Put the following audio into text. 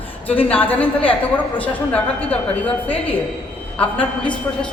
যদি না জানেন তাহলে এত বড় প্রশাসন রাখার কি দরকার? You are failure. আপনার পুলিশ প্রশাসন।